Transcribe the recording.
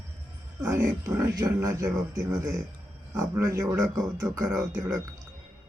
आणि पुनश्चरणाच्या बाबतीमध्ये आपलं जेवढं कौतुक करावं तेवढं.